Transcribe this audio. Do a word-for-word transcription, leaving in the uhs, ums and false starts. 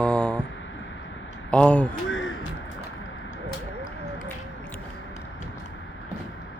아우.